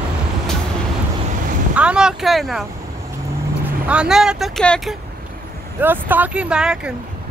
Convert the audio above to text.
I'm okay now. I needed the cake. It was talking back and.